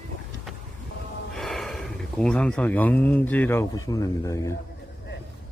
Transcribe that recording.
공산성 영지라고 보시면 됩니다. 이게.